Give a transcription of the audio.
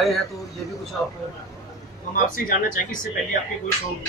हैं तो ये भी कुछ आपको हम आपसे जानना चाहेंगे, इससे पहले आपके कोई सॉन्ग?